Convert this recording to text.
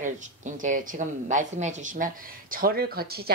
이제 지금 말씀해 주시면 저를 거치지.